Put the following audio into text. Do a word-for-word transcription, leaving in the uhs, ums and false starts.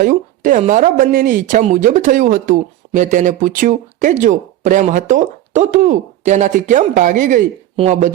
થયું તે અમારા બંનેની ઈચ્છા મુજબ થયું હતું. મેં તેને પૂછ્યું કે જો પ્રેમ હતો તો તું તેનાથી કેમ ભાગી ગઈ? હું આ બધું.